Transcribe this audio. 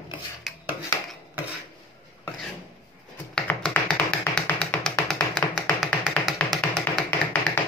(no speech)